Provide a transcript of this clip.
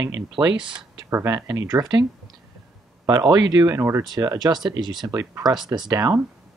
In place to prevent any drifting. But all you do in order to adjust it is you simply press this down.